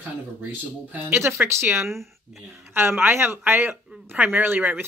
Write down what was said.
Kind of erasable pen. It's a Frixion. Yeah. I primarily write with